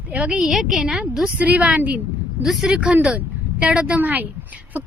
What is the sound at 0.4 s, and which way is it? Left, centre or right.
Speech, centre.